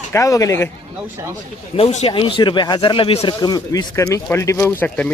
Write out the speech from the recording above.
काय बघायले काय? 980 रुपये, हजारला 20 रक्कम, 20 कमी. क्वालिटी बघू शकता.